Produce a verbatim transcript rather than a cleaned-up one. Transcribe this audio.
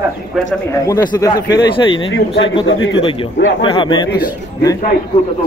Bom, dessa terça-feira é isso aí, né? Você encontra de tudo aqui, ó. Ferramentas, né?